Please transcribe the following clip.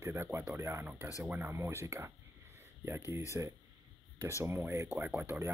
Artista ecuatoriano que hace buena música. Y aquí dice que somos ecuatorianos.